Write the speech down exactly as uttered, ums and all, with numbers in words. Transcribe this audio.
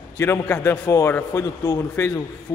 Tiramos o cardan fora, foi no torno, fez o